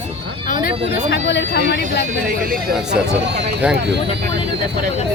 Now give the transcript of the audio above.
আমাদের পুরো ছাগলের খামারই ব্ল্যাক বেঙ্গল। আচ্ছা আচ্ছা, thank you. 15টা ছাগল আছে।